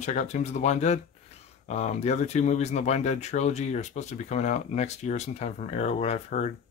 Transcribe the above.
Check out Tombs of the Blind Dead. The other two movies in the Blind Dead trilogy are supposed to be coming out next year sometime from Arrow, what I've heard.